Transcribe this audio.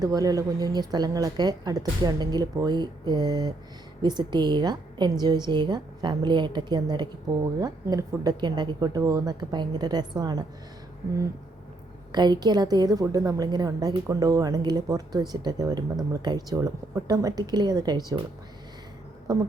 ഇതുപോലെയുള്ള കുഞ്ഞു കുഞ്ഞു സ്ഥലങ്ങളൊക്കെ അടുത്തൊക്കെ ഉണ്ടെങ്കിൽ പോയി വിസിറ്റ് ചെയ്യുക, എൻജോയ് ചെയ്യുക, ഫാമിലിയായിട്ടൊക്കെ ഒന്നിടയ്ക്ക് പോവുക. ഇങ്ങനെ ഫുഡൊക്കെ ഉണ്ടാക്കിക്കൊണ്ട് പോകുന്നതൊക്കെ ഭയങ്കര രസമാണ്. കഴിക്കുകയല്ലാത്ത ഏത് ഫുഡും നമ്മളിങ്ങനെ ഉണ്ടാക്കി കൊണ്ടുപോവുകയാണെങ്കിൽ പുറത്ത് വെച്ചിട്ടൊക്കെ വരുമ്പോൾ നമ്മൾ കഴിച്ചോളും, ഓട്ടോമാറ്റിക്കലി അത് കഴിച്ചോളും. അപ്പം.